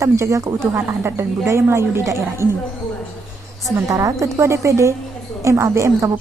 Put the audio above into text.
Menjaga keutuhan adat dan budaya Melayu di daerah ini. Sementara Ketua DPD MABM.